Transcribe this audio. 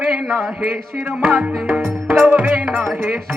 ना हे शिरमाते, लववे ना हे.